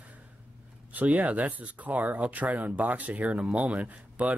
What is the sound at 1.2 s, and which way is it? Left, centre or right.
Speech, right.